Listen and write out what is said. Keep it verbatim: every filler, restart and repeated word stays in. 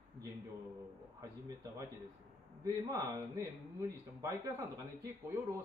減量を始めたわけです。で、まあね、無理してもバイク屋さんとかね、結構夜。